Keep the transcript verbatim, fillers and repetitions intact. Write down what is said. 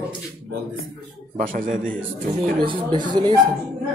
বাসায় যাই দেখিস জুম করে। বেশি বেশি চলে গেছে।